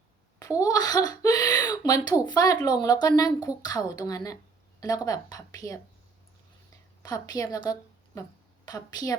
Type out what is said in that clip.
พัว เหมือนถูกฟาดลงแล้วก็นั่งคุกเข่าตรงนั้นอะแล้วก็แบบพับเพียบ พับเพียบแล้วก็แบบพับเพียบ